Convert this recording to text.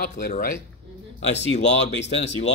Calculator, right? Mm-hmm. I see log base 10, I see log.